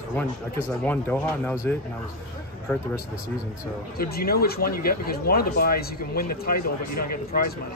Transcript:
I guess I won Doha and that was it, and I was hurt the rest of the season. So do you know which one you get? Because one of the buys you can win the title, but you don't get the prize money.